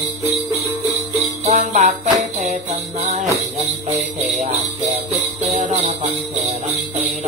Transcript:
Quang bạc pay thê thân ai, nhân pay thê ản, kẻ chết kẻ đon khoăn kẻ đăm pay